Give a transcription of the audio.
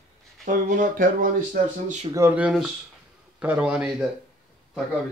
Tabii buna pervane isterseniz şu gördüğünüz pervaneyi de takabilirsiniz.